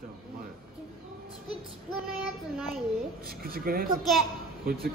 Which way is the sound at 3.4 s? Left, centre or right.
Right.